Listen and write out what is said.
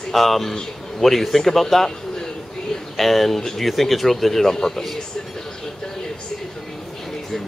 What do you think about that? And do you think Israel did it on purpose?